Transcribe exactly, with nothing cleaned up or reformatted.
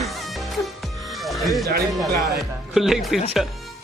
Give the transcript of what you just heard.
झाड़ी फूक रहा है। खुले तिर्छ।